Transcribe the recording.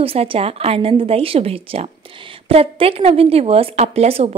दिवसाच्या आनंददायी शुभेच्छा. प्रत्येक नवीन दिवस आपल्यासोबत.